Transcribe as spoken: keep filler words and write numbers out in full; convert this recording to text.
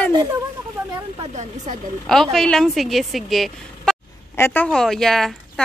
Dalawa na ko ba? Meron pa doon. Isa, dalawa. Okay lang, sige, sige. Eto Hoya.